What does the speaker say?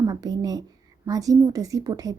မပေးနဲ့။ မကြီးမို့ တစီပိုထဲ။